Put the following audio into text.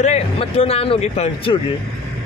Medun anu ki Bangjo ki.